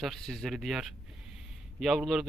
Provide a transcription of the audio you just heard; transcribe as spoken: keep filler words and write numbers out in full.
Sizleri diğer yavruları da